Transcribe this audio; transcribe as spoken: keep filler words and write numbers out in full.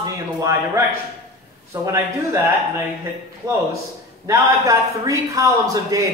In the y direction. So when I do that and I hit close, now I've got three columns of data.